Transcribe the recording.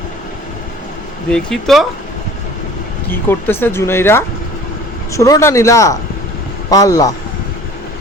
দেখি তো কি করতেছে জুনাইরা। 16টা নিলা পাল্লা।